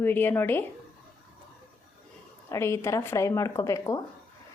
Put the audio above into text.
Video ನೋಡಿ. ನೋಡಿ, ಈ ಥರ ಫ್ರೈ ಮಾಡ್ಕೋಬೇಕು.